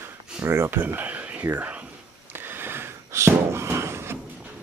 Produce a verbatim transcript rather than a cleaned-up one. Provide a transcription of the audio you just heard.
Right up in here. So.